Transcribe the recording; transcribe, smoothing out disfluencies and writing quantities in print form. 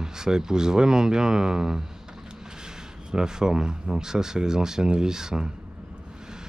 Ça épouse vraiment bien la forme. Donc ça, c'est les anciennes vis.